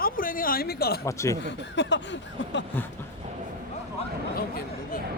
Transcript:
앞으로 헤딩 아닙니까? 맞지? 다음 게임 누구야?